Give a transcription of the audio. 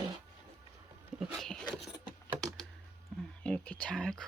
이렇게 잘.